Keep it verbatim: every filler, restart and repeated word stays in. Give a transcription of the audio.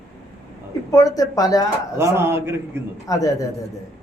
ഇപ്പോഴത്തെ പല അതാണ് ആഗ്രഹിക്കുന്നത്. അതെ അതെ അതെ അതെ.